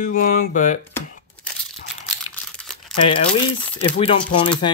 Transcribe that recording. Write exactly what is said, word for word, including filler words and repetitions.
Long, but hey, at least if we don't pull anything,